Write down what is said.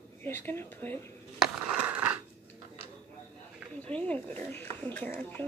You're just gonna put, I'm putting the glitter in here actually.